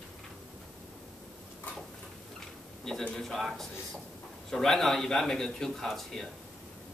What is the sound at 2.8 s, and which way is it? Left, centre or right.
A man's voice, centre.